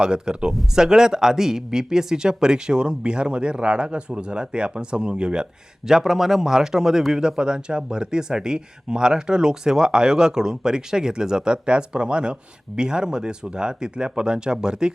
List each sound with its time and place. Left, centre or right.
0.0 s a man's voice: centre